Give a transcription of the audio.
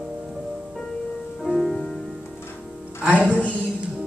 I believe.